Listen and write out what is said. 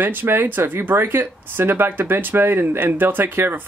Benchmade, so if you break it, send it back to Benchmade and they'll take care of it.